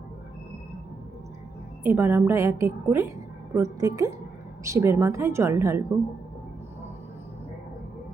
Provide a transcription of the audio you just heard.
এবার আমরা এক এক করে প্রত্যেকে শিবের মাথায় জল ঢালবো।